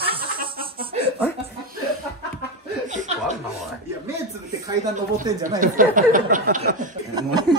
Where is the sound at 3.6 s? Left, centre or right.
Centre.